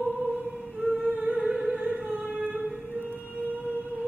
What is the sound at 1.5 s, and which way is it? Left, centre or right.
Music, centre.